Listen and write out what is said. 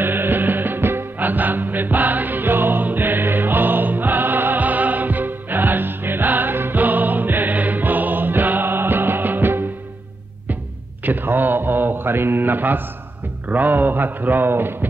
قسم به فریاد آخر، به اشک لرزان مادر. که تا آخرین نفس راهت را.